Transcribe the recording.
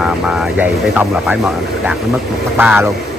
Mà dày bê tông là phải đạt đến mức 1,3 m luôn.